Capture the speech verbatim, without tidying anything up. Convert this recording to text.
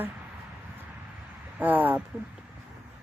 อ่า